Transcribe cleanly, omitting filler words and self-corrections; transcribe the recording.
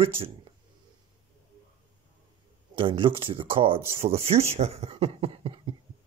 Britain. Don't look to the cards for the future.